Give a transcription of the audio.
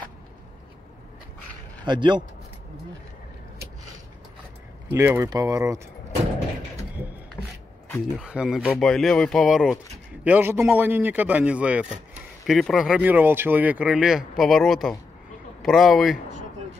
Одел? Левый поворот. Ёханы бабай, левый поворот. Я уже думал, они никогда не за это. Перепрограммировал человек реле поворотов. Правый.